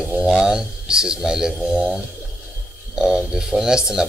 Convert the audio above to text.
Level 1. This is my level 1. The next thing.